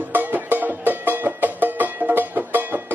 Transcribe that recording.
(no speech)